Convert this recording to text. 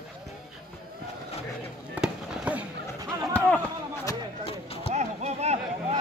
Abajo, abajo.